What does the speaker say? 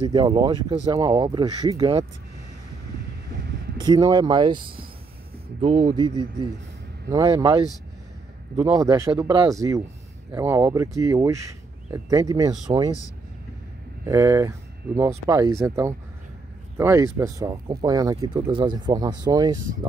Ideológicas, é uma obra gigante que não é mais não é mais do Nordeste, é do Brasil. É uma obra que hoje tem dimensões do nosso país. Então é isso, pessoal. Acompanhando aqui todas as informações da